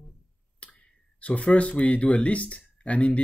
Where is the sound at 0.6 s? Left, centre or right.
Left.